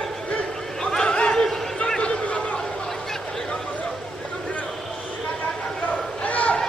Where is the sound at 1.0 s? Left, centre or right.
Left.